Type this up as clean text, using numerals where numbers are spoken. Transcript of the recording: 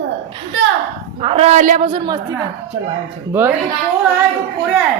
अरे आल्यापासून मस्ती कर. चल बाहेर चल. बघ. पोर आहे, पोरे आहे.